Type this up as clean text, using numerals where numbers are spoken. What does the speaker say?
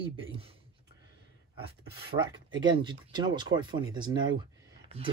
Again, do you know what's quite funny? There's no